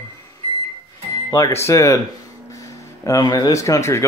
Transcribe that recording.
Like I said, this country is